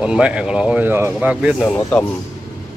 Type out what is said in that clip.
Con mẹ của nó bây giờ các bác biết là nó tầm.